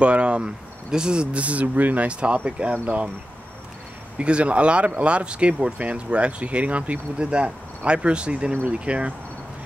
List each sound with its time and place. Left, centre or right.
0.0 s speech: right
4.2 s speech: right